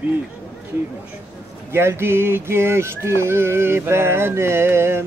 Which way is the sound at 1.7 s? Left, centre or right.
Right.